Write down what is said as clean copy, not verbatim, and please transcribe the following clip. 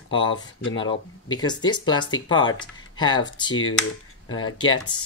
of the metal, because this plastic part have to get